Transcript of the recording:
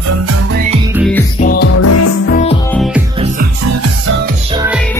The rain is falling.